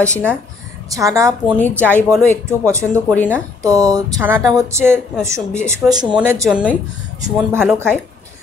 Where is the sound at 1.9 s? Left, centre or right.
Centre.